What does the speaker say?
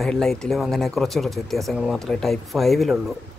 ഹെഡ്ലൈറ്റിലും അങ്ങനെ കുറച്ച് കുറച്ച് വ്യത്യാസങ്ങൾ മാത്രമേ ടൈപ്പ് 5-ലുള്ളൂ.